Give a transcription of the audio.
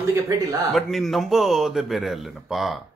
But ನೀನ್ ನಂಬೋದೇ ಬೇರೆ ಅಲ್ಲೇನಪ್ಪ.